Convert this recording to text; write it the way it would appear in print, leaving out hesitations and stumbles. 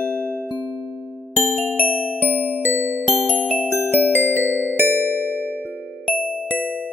(no speech)